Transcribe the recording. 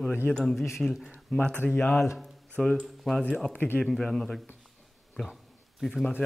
Oder hier dann, wie viel Material soll quasi abgegeben werden oder ja, wie viel Material.